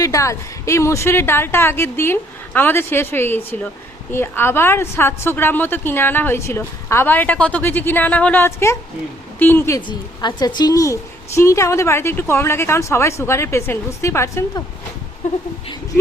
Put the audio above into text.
ডাল, এই মুসুরির ডালটা আগের দিন আমাদের শেষ হয়ে গিয়েছিল, আবার 700 গ্রাম মতো কিনে আনা হয়েছিল। আবার এটা কত কেজি কিনে আনা হলো আজকে? 3 কেজি। আচ্ছা, চিনিটা আমাদের বাড়িতে একটু কম লাগে, কারণ সবাই সুগারের পেশেন্ট, বুঝতেই পারছেন তো।